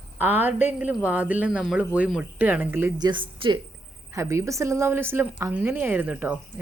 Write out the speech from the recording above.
ആരുടെയെങ്കിലും വാതിലിൽ നമ്മൾ പോയി മുട്ടുകയാണെങ്കിൽ ജസ്റ്റ് ഹബീബ് സല്ലല്ലാഹു അലൈഹി വസല്ലം അങ്ങനെയായിരുന്നു കേട്ടോ.